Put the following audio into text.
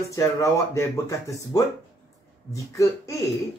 Secara rawak dari bekas tersebut, jika A